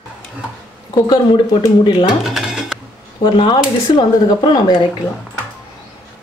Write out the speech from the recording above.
Cooker மூடி போட்டு மூடிடலாம். ஒரு 4 விசில் வந்ததுக்கப்புறம் நம்ம இறக்கலாம்.